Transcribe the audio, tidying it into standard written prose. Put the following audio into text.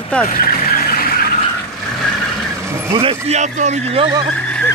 Tak. Bu da yaptı onu gibi ama.